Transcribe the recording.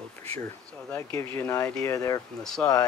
For sure. So that gives you an idea there from the side.